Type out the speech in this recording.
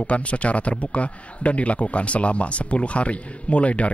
Secara terbuka dan dilakukan selama 10 hari mulai dari